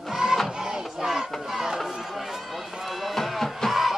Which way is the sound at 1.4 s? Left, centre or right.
Centre.